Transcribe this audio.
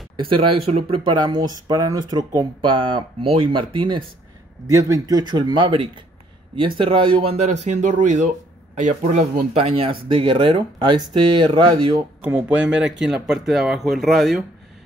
Este radio se lo preparamos para nuestro compa Moy Martínez, 1028 el Maverick. Y este radio va a andar haciendo ruido allá por las montañas de Guerrero. A este radio, como pueden ver aquí en la parte de abajo del radio,